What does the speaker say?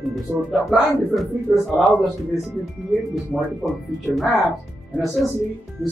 So applying different filters allows us to basically create these multiple feature maps, and essentially